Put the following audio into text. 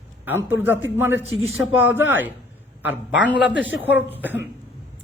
আন্তর্জাতিক মানের চিকিৎসা পাওয়া যায়, আর বাংলাদেশে খরচ।